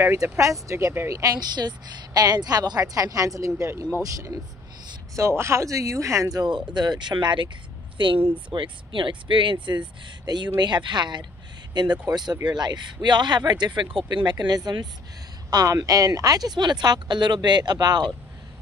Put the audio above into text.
Very depressed or get very anxious and have a hard time handling their emotions. So how do you handle the traumatic things or experiences that you may have had in the course of your life? We all have our different coping mechanisms. And I just want to talk a little bit about